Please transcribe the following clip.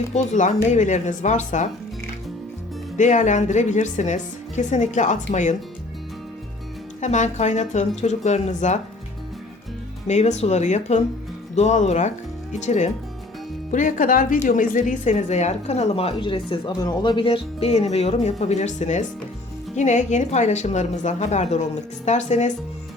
Bozulan meyveleriniz varsa değerlendirebilirsiniz. Kesinlikle atmayın. Hemen kaynatın, çocuklarınıza meyve suları yapın. Doğal olarak içirin. Buraya kadar videomu izlediyseniz eğer kanalıma ücretsiz abone olabilir, beğeni ve yorum yapabilirsiniz. Yine yeni paylaşımlarımızdan haberdar olmak isterseniz